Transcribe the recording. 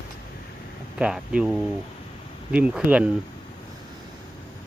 อากาศอยู่ ริมเขื่อน